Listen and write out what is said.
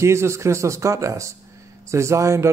Jesus Christus Gott es. See sajen, daut